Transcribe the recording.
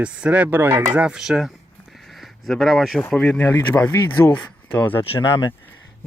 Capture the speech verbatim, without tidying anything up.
Jest srebro, jak zawsze. Zebrała się odpowiednia liczba widzów. To zaczynamy.